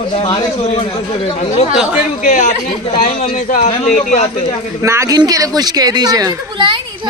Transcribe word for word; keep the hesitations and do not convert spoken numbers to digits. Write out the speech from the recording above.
बारिश हो रही है। हम लोग कब से रुके, आपने टाइम हमेशा आप लेट ही आते हो। नागिन के लिए कुछ कह दीजिए। तो बुलाया नहीं।